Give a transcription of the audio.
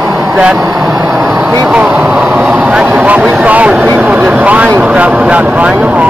That people, actually what we saw was people just buying stuff without trying them on.